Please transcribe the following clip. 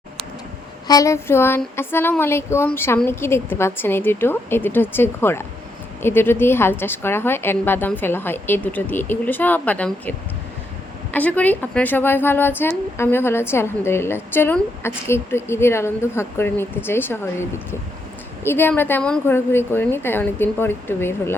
Hello everyone, আসসালামু আলাইকুম। সামনে কি দেখতে পাচ্ছেন? এই দুটো হচ্ছে ঘোড়া। এই দুটো দিয়ে হাল চাষ করা হয় অ্যান্ড বাদাম ফেলা হয় এই দুটো দিয়ে। এগুলো সব বাদাম ক্ষেত। আশা করি আপনারা সবাই ভালো আছেন, আমিও ভালো আছি আলহামদুলিল্লাহ। চলুন আজকে একটু ঈদের আনন্দ ভাগ করে নিতে যাই শহরের দিকে। ঈদে আমরা তেমন ঘোরাঘুরি করিনি, তাই অনেকদিন পর একটু বের হলাম।